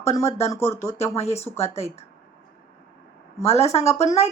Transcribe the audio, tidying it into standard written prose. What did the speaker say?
आपण मतदान करतो तेव्हा हे सुखात आहेत. मला सांगा, पण नाही.